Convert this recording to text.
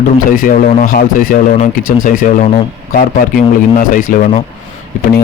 Bedroom size எவ்வளோ வேணும், hall size எவ்வளோ வேணும், கிச்சன் சைஸ் எவ்வளோ வேணும், கார் பார்க்கிங் உங்களுக்கு என்ன சைஸில் வேணும். இப்போ நீங்கள்.